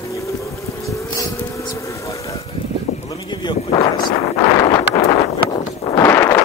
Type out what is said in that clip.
Any of the road noise. It's pretty like that. But let me give you a quick summary.